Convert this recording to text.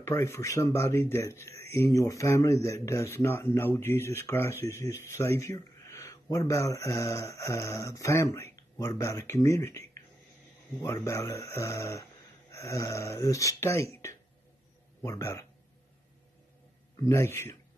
Pray for somebody that's in your family that does not know Jesus Christ as his Savior? What about a family? What about a community? What about a state? What about a nation?